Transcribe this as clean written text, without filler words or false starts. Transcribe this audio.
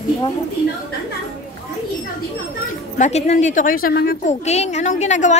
Bakit nandito kayo sa mga cooking? Anong ginagawa?